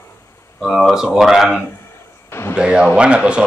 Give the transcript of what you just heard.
Seorang budayawan atau